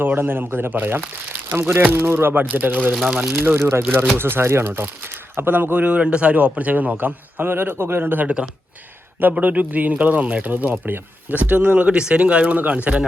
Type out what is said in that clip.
തന്നെ നമുക്കിതിനെ പറയാം. നമുക്കൊരു 800 രൂപ ബഡ്ജറ്റൊക്കെ വരുന്ന നല്ലൊരു റെഗുലർ യൂസ് സാരിയാണ് കേട്ടോ. അപ്പോൾ നമുക്കൊരു രണ്ട് സാരി ഓപ്പൺ ചെയ്ത് നോക്കാം. നമ്മൾ ഒരു രണ്ട് സാരി എടുക്കാം. ഇതവിടെ ഒരു ഗ്രീൻ കളർ നന്നായിട്ടുണ്ട്. ഇത് ഓപ്പൺ ചെയ്യാം. ജസ്റ്റ് ഒന്ന് നിങ്ങൾക്ക് ഡിസൈനും കാര്യങ്ങളൊന്ന് കാണിച്ചു തരാൻ.